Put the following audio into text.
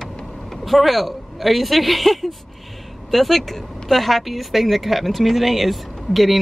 For real, are you serious? That's like the happiest thing that could happen to me today is getting